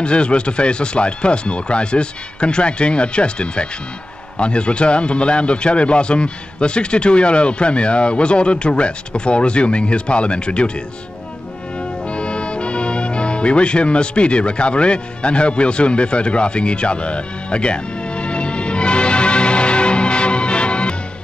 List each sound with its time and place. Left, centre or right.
0.0 s a man's voice: left
12.0 s music: left